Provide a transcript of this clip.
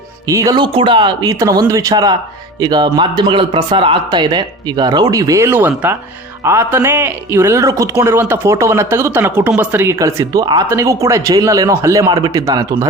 ಈಗಲೂ ಕೂಡ ಈತನ ಒಂದು ವಿಚಾರ ಈಗ ಮಾಧ್ಯಮಗಳಲ್ಲಿ ಪ್ರಸಾರ ಆಗ್ತಾ ಇದೆ. ಈಗ ರೌಡಿ ವೇಲು ಅಂತ ಆತನೇ ಇವರೆಲ್ಲರೂ ಕೂತ್ಕೊಂಡಿರುವಂಥ ಫೋಟೋವನ್ನು ತೆಗೆದು ತನ್ನ ಕುಟುಂಬಸ್ಥರಿಗೆ ಕಳಿಸಿದ್ದು. ಆತನಿಗೂ ಕೂಡ ಜೈಲಿನಲ್ಲಿ ಏನೋ ಹಲ್ಲೆ ಮಾಡಿಬಿಟ್ಟಿದ್ದಾನೆ ಅಂತ ಒಂದು.